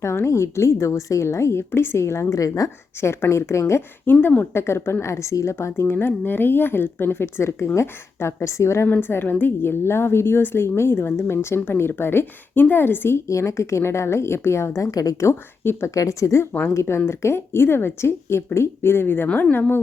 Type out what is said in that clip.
இட்லி தோசையெல்லாம் எப்படி செய்யலாங்கிறது தான் ஷேர் பண்ணியிருக்கிறேங்க. இந்த மொட்டை கருப்பன் அரிசியில் பார்த்தீங்கன்னா நிறைய ஹெல்த் பெனிஃபிட்ஸ் இருக்குங்க. டாக்டர் சிவராமன் சார் வந்து எல்லா வீடியோஸ்லேயுமே இது வந்து மென்ஷன் பண்ணியிருப்பார். இந்த அரிசி எனக்கு கெனடாவில் எப்பயாவது தான் கிடைக்கும். இப்போ கிடைச்சிது, வாங்கிட்டு வந்திருக்கேன். இதை வச்சு எப்படி விதவிதமாக நம்ம